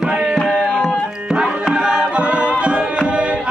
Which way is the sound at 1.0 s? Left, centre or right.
Centre.